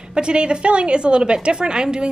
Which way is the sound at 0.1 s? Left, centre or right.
Right.